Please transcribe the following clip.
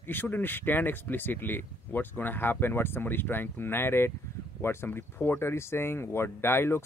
You should understand explicitly what's going to happen, what somebody is trying to narrate, what some reporter is saying, what dialogue.